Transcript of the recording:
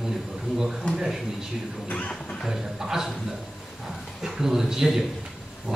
的和中国抗战时期70周年这样一些大型的重要的节点。